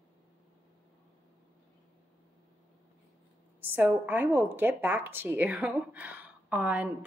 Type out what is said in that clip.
So I will get back to you on